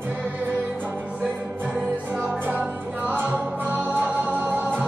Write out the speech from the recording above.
Se interesa pela miña alma.